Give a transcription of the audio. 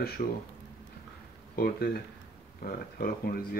شو خورده. بعد حالا خونریزی.